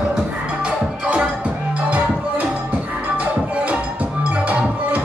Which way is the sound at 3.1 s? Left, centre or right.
Right.